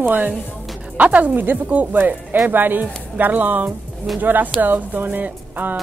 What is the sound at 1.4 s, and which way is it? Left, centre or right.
Speech, right.